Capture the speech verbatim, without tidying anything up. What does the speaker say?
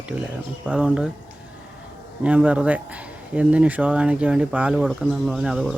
പറ്റില്ലായിരുന്നു. ഇപ്പോൾ അതുകൊണ്ട് ഞാൻ വെറുതെ എന്തിന് ഷോ കാണിക്കാൻ വേണ്ടി പാല് കൊടുക്കുന്നതെന്ന് പറഞ്ഞാൽ അത് കൊടുക്കും.